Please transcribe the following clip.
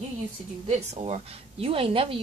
You used to do this, or you ain't never.